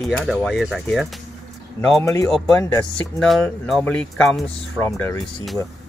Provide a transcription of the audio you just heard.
Yeah, the wires are here. Normally open, the signal normally comes from the receiver.